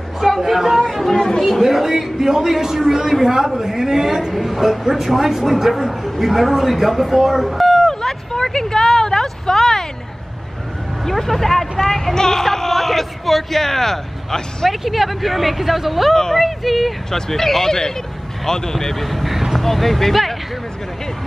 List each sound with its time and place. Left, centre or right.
0.2 s a sound: centre
1.1 s speech: left
1.6 s a man's voice: centre
7.4 s a sound: centre
7.9 s vehicle: centre
11.1 s a man's voice: centre
14.7 s speech: centre
17.1 s speech: centre
19.0 s speech: centre